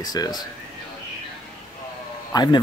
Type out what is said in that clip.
Is. I've never